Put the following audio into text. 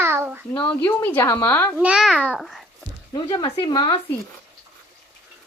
No, give me Jama. No. No, Jama, say Masi.